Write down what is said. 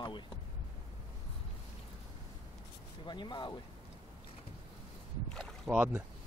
Mały. Chyba nie mały. Ładny.